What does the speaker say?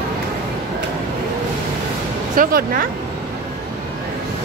Sugod na?